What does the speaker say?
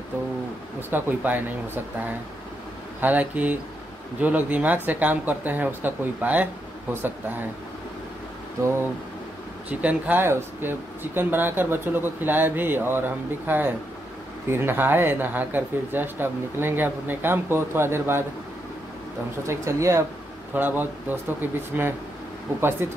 तो उसका कोई उपाय नहीं हो सकता है। हालांकि जो लोग दिमाग से काम करते हैं उसका कोई उपाय हो सकता है। तो चिकन खाए, उसके चिकन बनाकर बच्चों लोग को खिलाए भी और हम भी खाए, फिर नहाए, नहाकर फिर जस्ट अब निकलेंगे अपने काम को थोड़ा देर बाद। तो हम सोचे कि चलिए अब थोड़ा बहुत दोस्तों के बीच में उपस्थित।